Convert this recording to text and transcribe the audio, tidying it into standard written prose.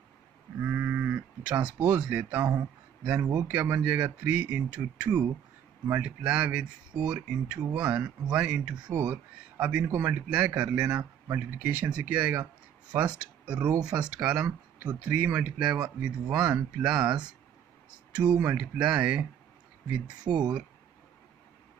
Transpose लेता हूँ, then वो क्या बन जाएगा? 3 into 2 multiply with 4 into 1, 1 into 4। अब इनको मल्टीप्लाई कर लेना, मल्टीप्लिकेशन से क्या आएगा? First row first column, तो 3 multiply with 1 plus 2 multiply with 4।